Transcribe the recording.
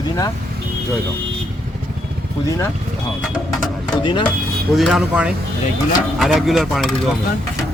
પુદીના. જોઈ લો. પુદીના. હા. પુદીના. પુદીનાનું પાણી. રેગ્યુલર. આ રેગ્યુલર પાણી છે, જો.